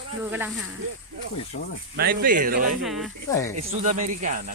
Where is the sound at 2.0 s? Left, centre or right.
Right.